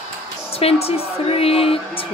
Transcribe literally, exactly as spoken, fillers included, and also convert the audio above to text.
twenty-three.